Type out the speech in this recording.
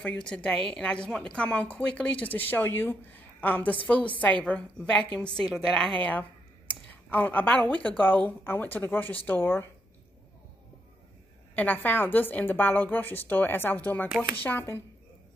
For you today, and I just want to come on quickly just to show you this FoodSaver vacuum sealer that I have. About a week ago, I went to the grocery store and I found this in the Bi-Lo grocery store as I was doing my grocery shopping.